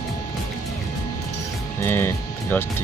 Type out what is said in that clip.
Nih, tinggal.